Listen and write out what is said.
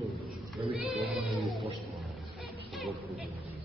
Veliki golman i poštovan, pogotovo.